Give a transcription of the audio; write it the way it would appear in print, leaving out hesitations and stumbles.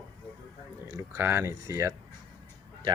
ลูกค้านี่เสีย